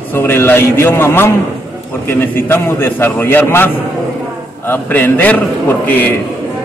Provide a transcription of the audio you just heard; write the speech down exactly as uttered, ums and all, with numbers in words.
Sobre el idioma mam, porque necesitamos desarrollar más, aprender, porque.